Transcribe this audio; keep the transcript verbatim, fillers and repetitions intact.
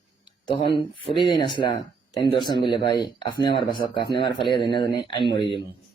তখন ফুরি দিন আসলা, তাই দর্শন বলে, ভাই, আপনি আমার বাঁচাক, আপনি আমার ফালিয়া দিন না জানি আমি মরি যাব।